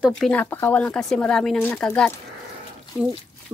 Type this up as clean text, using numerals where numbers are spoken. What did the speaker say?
Ito pinapakawalan kasi marami nang nakagat.